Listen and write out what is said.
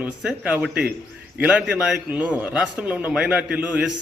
వస్తే. కాబట్టి ఇలాంటి నాయకులను రాష్ట్రంలో ఉన్న మైనార్టీలు,